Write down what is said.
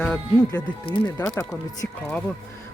Ну, для дитини, да, так воно цікаво.